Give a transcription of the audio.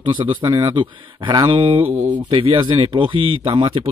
Potom sa dostane na tú hranu tej vyjazdenej plochy, tam máte